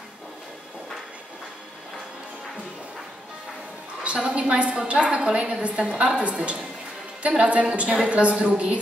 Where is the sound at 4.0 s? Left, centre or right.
Right.